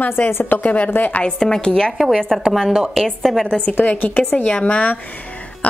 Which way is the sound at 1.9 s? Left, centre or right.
Centre.